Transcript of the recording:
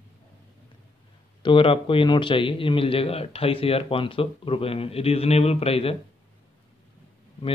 तो अगर आपको ये नोट चाहिए ये मिल जाएगा 28,500 रुपये में, रीज़नेबल प्राइस है।